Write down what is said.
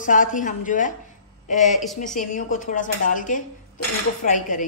साथ ही हम जो है इसमें सेवियों को थोड़ा सा डाल के तो इनको फ्राई करेंगे।